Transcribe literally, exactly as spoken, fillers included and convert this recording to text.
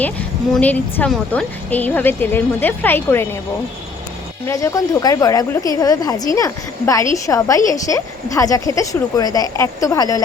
মনের ইচ্ছা মতন এইভাবে তেলের মধ্যে ফ্রাই করে নেব। আমরা যখন ধোকার বড়াগুলোকে এইভাবে ভাজি না, বাড়ির সবাই এসে ভাজা খেতে শুরু করে দেয়, এত ভালো লাগে।